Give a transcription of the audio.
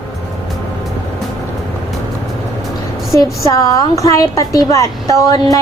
12 ใครปฏิบัติตนใน